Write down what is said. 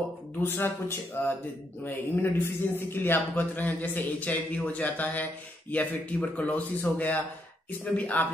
दूसरा कुछ इम्यूनोडिफिशिएंसी के लिए आप भुगत रहे हैं, जैसे HIV हो जाता है या फिर ट्यूबरकुलोसिस हो गया, इसमें भी आप।